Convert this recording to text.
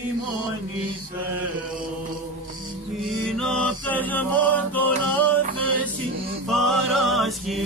Ημών Θεό, την απτεσμάτων άφεση παράσχει.